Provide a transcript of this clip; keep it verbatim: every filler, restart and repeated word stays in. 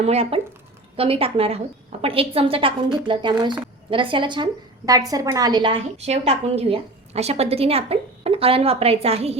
त्यामुळे आपण कमी टाकणार आहोत. आपण एक चमचा टाकून घेतलं, त्यामुळे रस्स्याला छान दाटसरपणा आलेला आहे. शेव टाकून घेऊया. अशा पद्धतीने आपण पण अळण वापरायचं आहे.